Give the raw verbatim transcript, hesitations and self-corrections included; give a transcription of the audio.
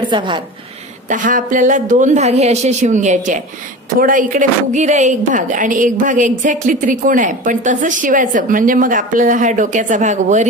भाग, तर हा आपल्याला दोन भाग हे असे शिवून घ्यायचे आहे. थोडा इकडे फुगीर आहे एक भाग आणि एक भाग एक्झॅक्टली त्रिकोण आहे, पण तसंच शिवायचं म्हणजे मग आपल्याला हा डोक्याचा भाग वर.